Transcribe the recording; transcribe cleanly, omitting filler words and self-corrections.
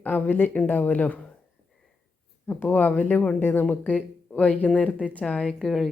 അവൽ ഉണ്ടാവുമല്ലോ, അപ്പോൾ അവൽ കൊണ്ട് നമുക്ക് വൈകുന്നേരത്തെ ചായക്ക്.